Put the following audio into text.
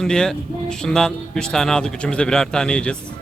Diye şundan 3 tane aldık. Üçümüz de birer tane yiyeceğiz.